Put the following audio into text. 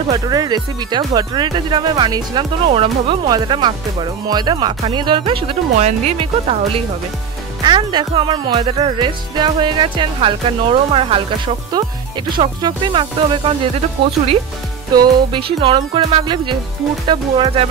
ভাটুরের রেসিপিটা, ভাটুরেটা যেটা আমি বানিয়েছিলাম, তোমরা ওরমভাবেও ময়দাটা মাখতে পারো। ময়দা মাখা নিয়ে দরকার, শুধু একটু ময়ান দিয়ে মেখো তাহলেই হবে। অ্যান্ড দেখো আমার ময়দাটা রেস্ট দেওয়া হয়ে গেছে। অ্যান্ড হালকা নরম আর হালকা শক্ত, একটু শক্ত শক্তই মাখতে হবে, কারণ যেহেতু এটা কচুরি, তো বেশি নরম করে মাখলে যে পুরটা ভরা যাবে।